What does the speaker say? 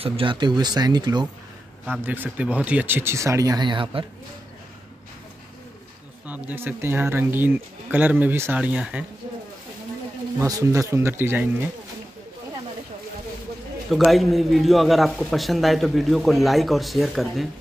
सब जाते हुए सैनिक लोग, आप देख सकते हैं बहुत ही अच्छी अच्छी साड़ियाँ हैं यहाँ पर। दोस्तों आप देख सकते हैं यहाँ रंगीन कलर में भी साड़ियाँ हैं, बहुत सुंदर सुंदर डिजाइन में। तो गाइज मेरी वीडियो अगर आपको पसंद आए तो वीडियो को लाइक और शेयर कर दें।